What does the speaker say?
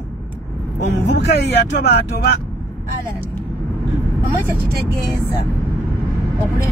Omuvubuka ye yatobaatoba. Alan, omanyi kyekitegeeza?